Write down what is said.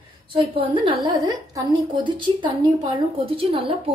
So இப்போ வந்து நல்லா அது தண்ணி கொதிச்சு, தண்ணியும் பாலும் கொதிச்சு நல்லா.